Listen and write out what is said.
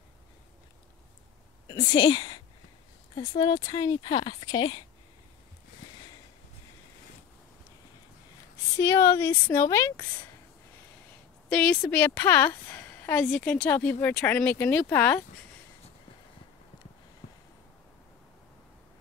See? This little tiny path, okay? See all these snowbanks? There used to be a path. As you can tell, people are trying to make a new path.